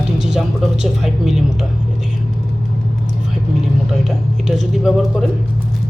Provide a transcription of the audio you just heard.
8 ইঞ্চি জাম্বোটা হচ্ছে 5 মিলি মোটা, এই দেখেন 5 মিলি মোটা। এটা যদি ব্যবহার করেন।